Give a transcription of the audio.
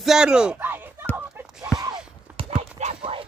Zero.